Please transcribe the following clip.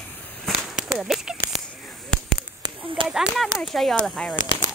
For the biscuits. And guys, I'm not going to show you all the fireworks I got.